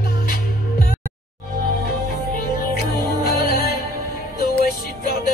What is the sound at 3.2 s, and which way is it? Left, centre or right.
Music, left.